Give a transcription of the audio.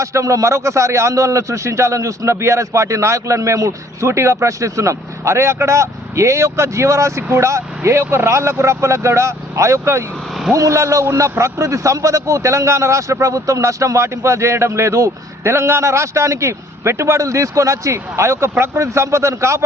రాష్ట్రంలో మరొకసారి ఆందోళన సృష్టించాలని చూస్తున్న బీఆర్ఎస్ పార్టీ నాయకులను మేము సూటిగా ప్రశ్నిస్తున్నాం. అరే అక్కడ ఏ యొక్క జీవరాశికి కూడా, ఏ యొక్క రాళ్లకు రప్పలకు కూడా ఆ యొక్క భూములలో ఉన్న ప్రకృతి సంపదకు తెలంగాణ రాష్ట్ర ప్రభుత్వం నష్టం వాటింపజేయడం లేదు. తెలంగాణ రాష్ట్రానికి పెట్టుబడులు తీసుకొని వచ్చి ఆ యొక్క ప్రకృతి సంపదను.